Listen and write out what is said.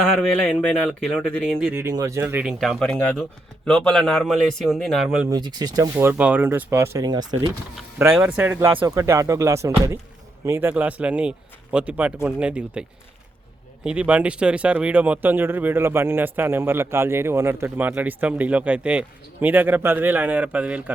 16,084 kilometre తిరిగింది. Reading original, reading tampering కాదు. లోపల నార్మల్ ఏసీ ఉంది, normal music system, four power windows, power steering వస్తుంది. Driver side glass ఒకటి ఆటో గ్లాస్ ఉంటుంది. మిగతా గ్లాసులన్నీ ఒత్తి పట్టుకుంటూనే దిగుతాయి. ఇది బండి story sir. Video మొత్తం చూడరు. వీడియోలో బండి నచ్చితే ఆ నెంబర్లకు కాల్ చేయరు, ఓనర్ తోటి మాట్లాడిస్తాం. డీలోకి అయితే మీ దగ్గర 10,000, ఆయన దగ్గర 10,000.